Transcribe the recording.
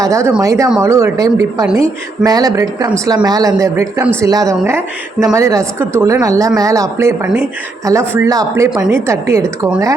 அதாவது மைதா மாவு ஒரு டைம் டிப் பண்ணி மேலே பிரெட் க்ரம்ஸ்லாம் மேலே அந்த பிரெட் க்ரம்ஸ் இல்லாதவங்க இந்த மாதிரி ரஸ்க்கு தூள் நல்லா மேலே அப்ளை பண்ணி நல்லா ஃபுல்லாக அப்ளை பண்ணி தட்டி எடுத்துக்கோங்க.